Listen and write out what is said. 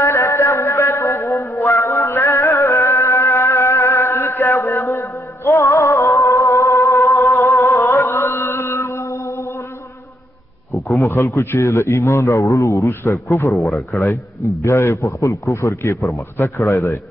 توبتهم وأولئك هم الضالون. خو کوم خلکو چې له ایمان راوړلو وروسته کفر غوره کړی، بیا یې په خپل کفر کې پرمختګ کړی دی.